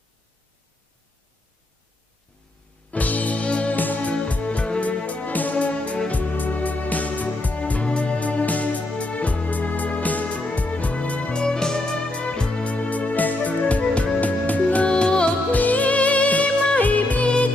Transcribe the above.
โลกนี้ไม่มี